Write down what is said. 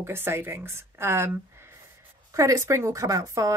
August savings. Creditspring will come out fine.